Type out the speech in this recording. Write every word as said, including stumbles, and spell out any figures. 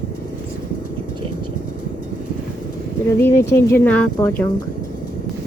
Cięcie. Zrobimy cięcie na pociąg.